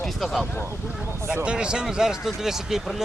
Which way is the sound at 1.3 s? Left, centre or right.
Centre.